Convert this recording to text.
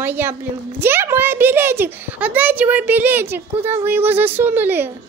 Моя, блин, где мой билетик? Отдайте мой билетик, куда вы его засунули?